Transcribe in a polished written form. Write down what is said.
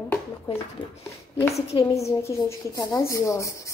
Uma coisa que... E esse cremezinho aqui, gente, que tá vazio, ó.